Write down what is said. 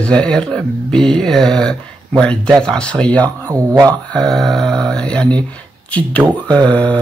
الجزائر بمعدات عصرية و يعني جد.